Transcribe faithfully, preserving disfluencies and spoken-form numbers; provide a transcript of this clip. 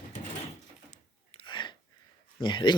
Nie,